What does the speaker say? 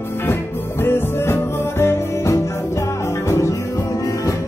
Listen what angel child, 'cause you hear.